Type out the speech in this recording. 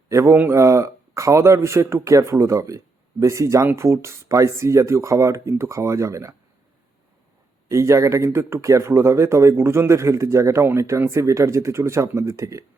এবং খাওয়া দাওয়ার বিষয়ে একটু কেয়ারফুল হতে হবে। বেশি junk food, spicy জাতীয় খাবার কিন্তু খাওয়া যাবে না। এই জায়গাটা কিন্তু একটু কেয়ারফুল হতে হবে। তবে গুরুজনদের হেলথের জায়গাটা অনেকটাংশে বেটার যেতে চলেছে আপনাদের থেকে।